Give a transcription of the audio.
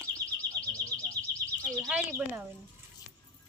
હારી બનાવવાની.